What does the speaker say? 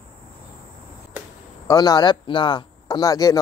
Oh, nah, I'm not getting